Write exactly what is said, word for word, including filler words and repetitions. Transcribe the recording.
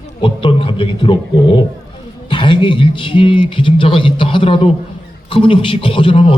어떤 감정이 들었고 다행히 일치 기증자가 있다 하더라도 그분이 혹시 거절하면.